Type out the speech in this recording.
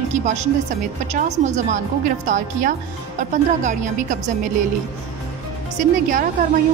मुल्की बाशिंदे समेत 50 मुलजमान को गिरफ्तार किया और 15 गाड़ियां भी कब्जे में ले ली। सिंध ने 11 कार्रवाइयों।